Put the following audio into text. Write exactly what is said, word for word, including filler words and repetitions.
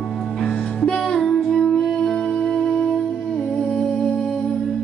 Benjamin.